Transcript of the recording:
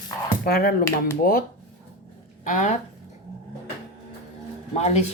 Para lumambot at maalis.